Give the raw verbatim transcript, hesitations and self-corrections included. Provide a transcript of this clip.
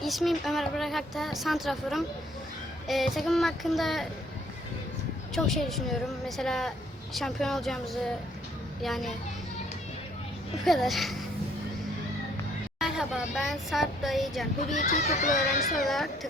İsmim Ömer Burak Akta, santraforum. Ee, takımım hakkında çok şey düşünüyorum. Mesela şampiyon olacağımızı, yani bu kadar. Merhaba, ben Sarp Dayıcan. Hürriyet İlkokulu öğrencisi olarak.